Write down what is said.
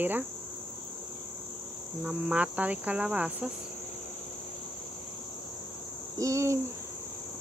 Una mata de calabazas. Y